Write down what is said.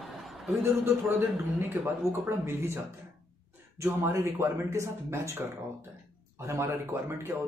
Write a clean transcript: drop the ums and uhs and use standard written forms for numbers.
अब इधर उधर थोड़ा देर ढूंढने के बाद वो कपड़ा मिल ही जाता है जो हमारे रिक्वायरमेंट के साथ मैच कर रहा होता है। और हमारा रिक्वायरमेंट क्या होता है?